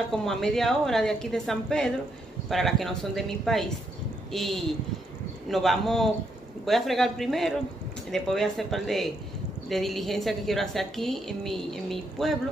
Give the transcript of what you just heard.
Como a media hora de aquí de San Pedro, para las que no son de mi país. Y nos vamos, voy a fregar primero, después voy a hacer un par de diligencia que quiero hacer aquí en mi pueblo.